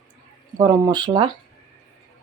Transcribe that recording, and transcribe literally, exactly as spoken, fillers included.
গরম মশলা।